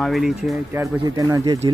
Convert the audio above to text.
આવેલી છે. ત્યાર પછી તેના જે જિલ્લા